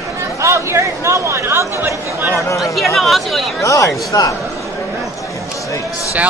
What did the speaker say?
Oh, you're no one. I'll do it if you want. Oh, no, Here, no, I'll do it. You No, stop. Sal.